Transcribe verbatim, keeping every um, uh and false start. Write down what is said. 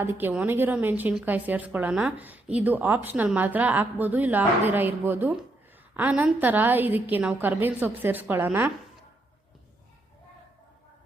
ಅದಕ್ಕೆ ಒಣಗಿರೋ ಮೆಣಸಿನ್ಕಾಯಿ ಸೇರಿಸ್ಕೊಳ್ಳೋಣ. ಇದು ಆಪ್ಷನಲ್ ಮಾತ್ರ, ಹಾಕ್ಬೋದು ಇಲ್ಲ ಹಾಕ್ದಿರ ಇರ್ಬೋದು. ಆ ನಂತರ ಇದಕ್ಕೆ ನಾವು ಕರ್ಬೇವಿನ ಸೊಪ್ಪು ಸೇರಿಸ್ಕೊಳ್ಳೋಣ.